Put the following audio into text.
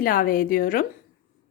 İlave ediyorum.